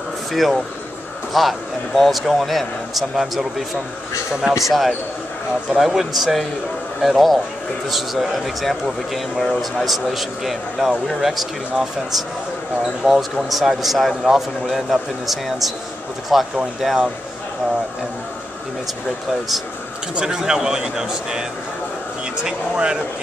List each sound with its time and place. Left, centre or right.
0.3 s a man's voice: centre
4.6 s a man's voice: centre
20.2 s a man's voice: centre